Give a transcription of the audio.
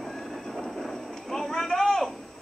Come on, Rando!